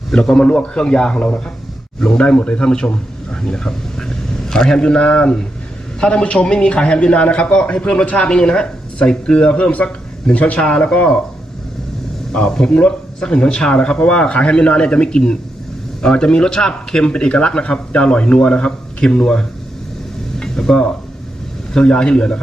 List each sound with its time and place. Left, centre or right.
0.1 s a man's voice: left
12.3 s a man's voice: centre
20.4 s stir: centre
21.8 s a man's voice: left